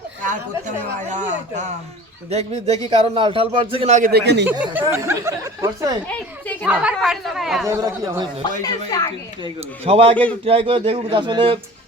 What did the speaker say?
আর করতে হবে না ভাই, থাম। দেখবি, দেখি কারণ নাল ঠাল পড়ছে কিনা আগে দেখে নি। পড়ছে? আচ্ছা, এবারে কি হয়েছে? সবাই আগে একটু ট্রাই করে দেখুক যে আসলে।